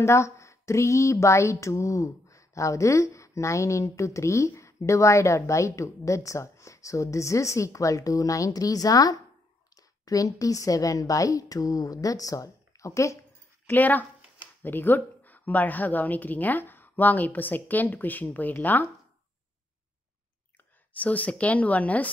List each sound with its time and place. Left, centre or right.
0.0 s a woman's voice: left
13.7 s a woman's voice: left
21.0 s a woman's voice: left